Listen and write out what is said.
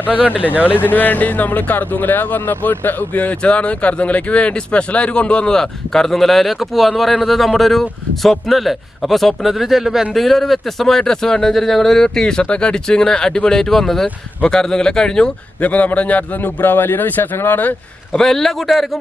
കണ്ടില്ലേ, ഞങ്ങൾ ഇതിനു വേണ്ടി നമ്മൾ കർദുങ്കല വന്നപ്പോൾ ഉപയോഗിച്ചതാണ്. കർദുങ്കലയ്ക്ക് വേണ്ടി സ്പെഷ്യലായിട്ട് കൊണ്ടുവന്നതാ. കർദുങ്കലയിലൊക്കെ പോവാന്ന് പറയുന്നത് നമ്മുടെ ഒരു സ്വപ്നമല്ലേ. അപ്പൊ സ്വപ്നത്തിൽ ചെല്ലുമ്പോൾ എന്തെങ്കിലും ഒരു വ്യത്യസ്തമായ ഡ്രസ്സ് വേണമെന്ന് വെച്ചാൽ ഞങ്ങളൊരു ടീഷർട്ടൊക്കെ അടിച്ച് ഇങ്ങനെ അടിപൊളിയായിട്ട് വന്നത്. അപ്പൊ കർദുങ്കല കഴിഞ്ഞു. ഇതിപ്പോ നമ്മുടെ ഞാൻ അടുത്ത നുബ്ര വാലിയുടെ വിശേഷങ്ങളാണ്. അപ്പൊ എല്ലാ കൂട്ടുകാർക്കും.